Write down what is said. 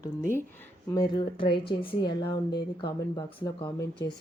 ఉంటుంది. మీరు ట్రై చేసి ఎలా ఉండేది కామెంట్ బాక్స్లో కామెంట్ చేసి.